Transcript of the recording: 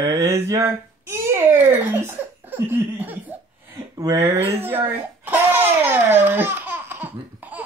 Where is your ears? Where is your hair?